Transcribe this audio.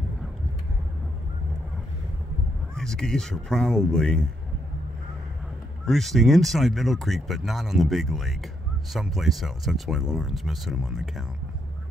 These geese are probably roosting inside Middle Creek, but not on the big lake. Someplace else. That's why Lauren's missing them on the count.